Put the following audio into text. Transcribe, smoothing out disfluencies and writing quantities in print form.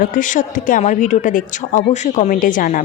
তারকেশ্বর থেকে আমার ভিডিওটা দেখছো অবশ্যই কমেন্টে জানাবে।